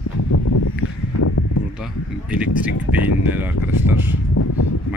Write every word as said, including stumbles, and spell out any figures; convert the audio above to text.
Burada elektrik beyinleri arkadaşlar.